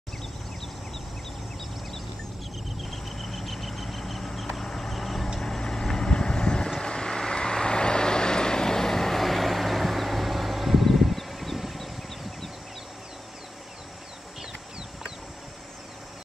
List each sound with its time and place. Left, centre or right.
2.8 s vehicle: centre
4.6 s a sound: centre
4.9 s vehicle: centre
5.4 s vehicle: centre